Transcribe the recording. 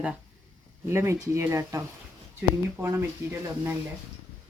നല്ല മെറ്റീരിയലാട്ടോ, ചുരുങ്ങി പോണ മെറ്റീരിയൽ ഒന്നല്ലേ.